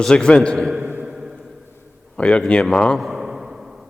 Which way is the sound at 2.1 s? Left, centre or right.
Left.